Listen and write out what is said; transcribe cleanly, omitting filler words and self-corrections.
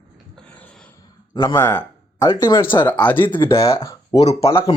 நம்ம ultimate sir அஜித்கிட்ட ஒரு பழக்கம்.